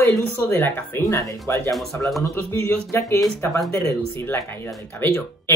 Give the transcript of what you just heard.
El uso de la cafeína, del cual ya hemos hablado en otros vídeos, ya que es capaz de reducir la caída del cabello.